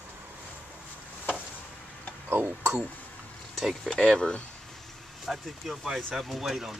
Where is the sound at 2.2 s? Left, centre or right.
Right.